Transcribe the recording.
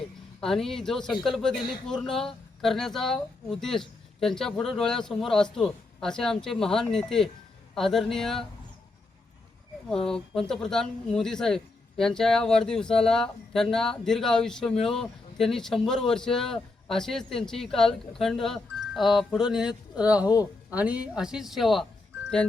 आणि जो संकल्प त्यांनी पूर्ण करण्याचा उद्देश त्यांच्या पुढं डोळ्यासमोर असतो. असे आमचे महान नेते आदरणीय पंतप्रधान मोदी साहेब यांच्या या वाढदिवसाला त्यांना दीर्घ आयुष्य मिळो, त्यांनी 100 वर्ष असेच त्यांची कालखंड पुढं नेत राहो आणि अशीच सेवा.